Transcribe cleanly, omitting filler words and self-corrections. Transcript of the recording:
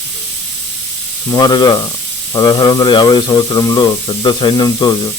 సుమారుగా 1650 సంవత్సరంలో పెద్ద సైన్యంతో.